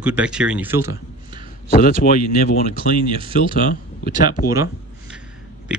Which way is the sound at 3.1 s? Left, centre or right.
Centre.